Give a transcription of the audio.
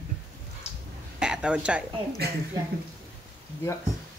Estaba chayo. Dios.